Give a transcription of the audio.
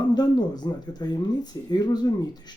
Вам дано знати таємниці і розуміти,